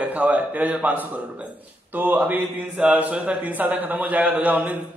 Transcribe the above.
रखा हुआ है 13,500 करोड़ रुपए। तो अभी सोचा था 3 साल तक खत्म हो जाएगा, 2019।